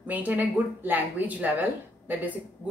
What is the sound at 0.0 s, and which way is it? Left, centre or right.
A woman's voice, right.